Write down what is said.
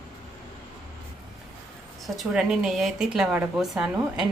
So చూడండి, నెయ్యి అయితే ఇట్లా వడపోసాను. అండ్